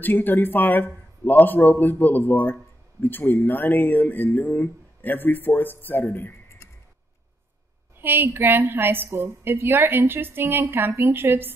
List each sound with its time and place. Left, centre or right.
0.0 s speech: left
8.0 s a woman's voice: right